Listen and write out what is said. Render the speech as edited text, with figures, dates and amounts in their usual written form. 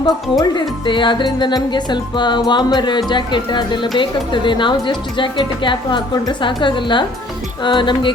ತುಂಬ ಕೋಲ್ಡ್ ಇರುತ್ತೆ, ಅದರಿಂದ ನಮಗೆ ಸ್ವಲ್ಪ ವಾಮರ್ ಜಾಕೆಟ್ ಅದೆಲ್ಲ ಬೇಕಾಗ್ತದೆ. ನಾವು just jacket cap ಹಾಕ್ಕೊಂಡ್ರೆ ಸಾಕಾಗಲ್ಲ ನಮಗೆ.